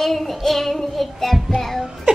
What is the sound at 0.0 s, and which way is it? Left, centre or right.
A child's voice, centre.